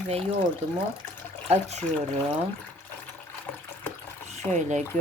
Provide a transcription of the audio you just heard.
Ve yoğurdumu açıyorum. Şöyle.